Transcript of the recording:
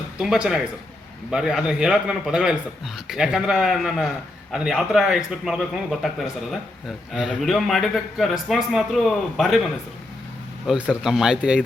ತುಂಬ ಚೆನ್ನಾಗಿದೆ ಸರ್, ಬಾರಿ. ಅದನ್ನ ಹೇಳಕ್ ನನ್ನ ಪದಗಳಿಲ್ಲ ಸರ್. ಯಾಕಂದ್ರೆ ನಾನು ಅದನ್ನ ಯಾವ ಥರ ಎಕ್ಸ್ಪೆಕ್ಟ್ ಮಾಡ್ಬೇಕು ಅನ್ನೋದು ಗೊತ್ತಾಗ್ತಾ ಇಲ್ಲ ಸರ್. ಅದು ವಿಡಿಯೋ ಮಾಡಿದ್ದಕ್ಕೆ ರೆಸ್ಪಾನ್ಸ್ ಮಾತ್ರ ಭಾರಿ ಬಂದಿದೆ sir. Okay sir, ತಮ್ಮ ಮಾಹಿತಿಗಾಗಿ.